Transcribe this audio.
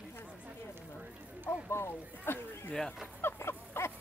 Oh, bowl. Yeah.